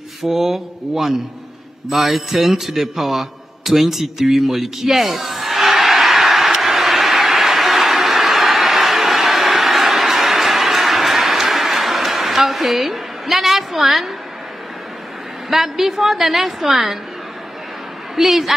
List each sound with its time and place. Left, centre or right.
0.2 s a woman's voice: centre
1.9 s a sound: centre
15.5 s a woman's voice: centre
18.1 s a woman's voice: centre